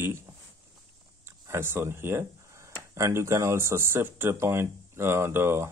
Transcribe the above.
as shown here, and you can also shift the point the